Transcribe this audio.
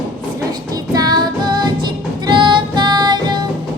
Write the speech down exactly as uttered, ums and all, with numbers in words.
सृष्टीचा ग चित्रकार.